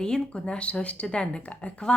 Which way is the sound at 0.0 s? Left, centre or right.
Centre.